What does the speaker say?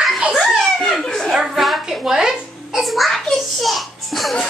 A rocket what? It's rocket ship.